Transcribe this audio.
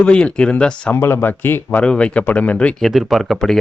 நிலுவையில் இருந்த சம்பள பாக்கி வரவு வைக்கப்படும் என்று எதிர்பார்க்கப்படுகிறது.